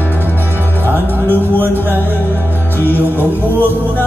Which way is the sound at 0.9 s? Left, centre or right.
Right.